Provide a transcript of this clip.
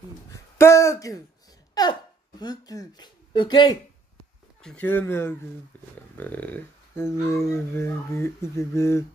Okay.